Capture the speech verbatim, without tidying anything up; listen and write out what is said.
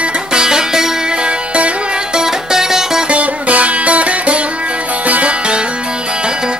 (no speech)